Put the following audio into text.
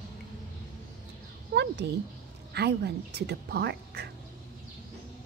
One day, I went to the park.